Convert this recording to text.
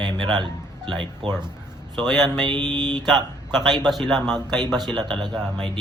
Emerald life form. So ayan, may kakaiba sila, magkaiba sila talaga. May